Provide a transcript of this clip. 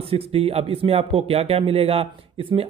60। अब इसमें आपको क्या क्या मिलेगा? इसमें।